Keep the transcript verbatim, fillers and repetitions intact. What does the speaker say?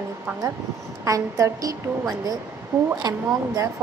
பண்ணியிருப்பாங்க. And thirty two வந்து who among the.